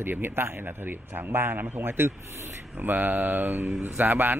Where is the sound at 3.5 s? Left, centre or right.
Right.